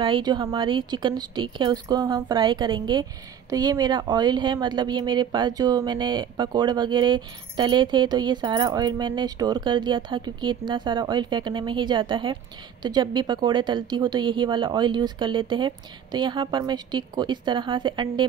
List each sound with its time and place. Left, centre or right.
0.0 s a woman's voice: centre